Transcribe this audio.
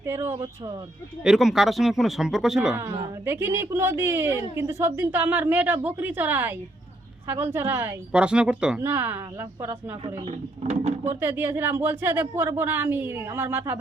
13 বছর। এরকম কারোর সঙ্গে কোনো সম্পর্ক ছিল? না, দেখিনি কোনোদিন, কিন্তু সব দিন তো আমার মেয়েটা বকরি চড়াই, ছাগল চড়াই। পড়াশোনা করতো? না, পড়াশোনা করেনি। করতে দিয়েছিলাম, বলছে যে পড়বো না আমি, আমার মাথা।